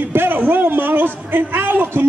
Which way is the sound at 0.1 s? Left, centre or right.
Right.